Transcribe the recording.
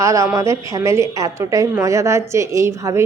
আর আমাদের ফ্যামিলি এতটাই মজাদার যে এইভাবেই।